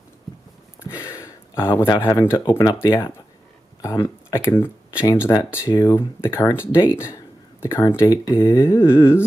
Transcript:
Without having to open up the app. I can change that to the current date. The current date is